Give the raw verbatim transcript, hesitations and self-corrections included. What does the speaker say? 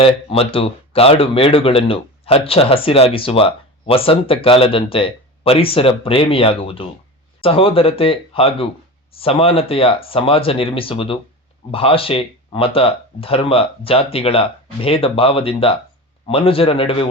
ಮತ್ತು ಕಾಡು ಮೇಡುಗಳನ್ನು ಹಚ್ಚ ಹಸಿರಾಗಿಸುವ ವಸಂತ ಕಾಲದಂತೆ ಪರಿಸರ ಪ್ರೇಮಿಯಾಗುವುದು. ಸಹೋದರತೆ ಹಾಗೂ ಸಮಾನತೆಯ ಸಮಾಜ ನಿರ್ಮಿಸುವುದು. ಭಾಷೆ, ಮತ, ಧರ್ಮ, ಜಾತಿಗಳ ಭೇದ ಭಾವದಿಂದ ಮನುಜರ ನಡುವೆ.